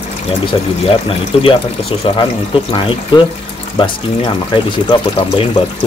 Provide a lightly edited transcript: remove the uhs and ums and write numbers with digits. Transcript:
Ya, bisa dilihat. Nah, itu dia akan kesusahan untuk naik ke baskingnya. Makanya di situ aku tambahin batu.